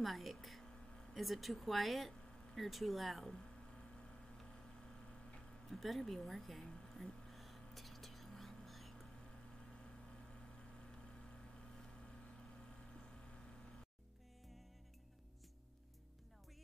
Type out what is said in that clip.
Mic. Is it too quiet or too loud? It better be working. Or did it do the wrong mic?